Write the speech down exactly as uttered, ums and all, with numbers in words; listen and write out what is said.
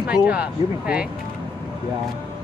Cool. My job. You've been okay? Cool. Yeah.